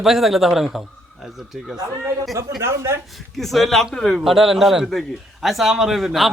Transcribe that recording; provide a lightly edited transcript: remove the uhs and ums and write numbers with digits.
পয়সা থাকলে তারপর আমি খাবো। আচ্ছা ঠিক আছে, কিছু হইলে আপনি রইব। ডালেন, ডালেন। দেখি। আচ্ছা আমার হইবে না।